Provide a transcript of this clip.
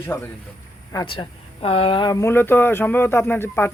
হবে কিন্তু। আচ্ছা, মূলত সম্ভবত আপনার যে।